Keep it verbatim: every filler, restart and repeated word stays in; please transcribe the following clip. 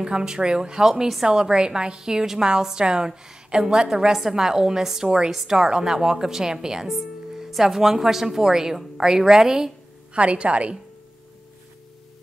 Come true. Help me celebrate my huge milestone and let the rest of my Ole Miss story start on that Walk of Champions. So I have one question for you. Are you ready? Hotty toddy.